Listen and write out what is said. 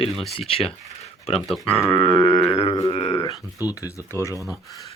Сильно січе. Прям так. Тут ось теж воно.